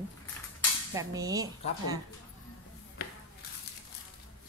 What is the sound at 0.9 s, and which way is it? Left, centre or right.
Speech, centre.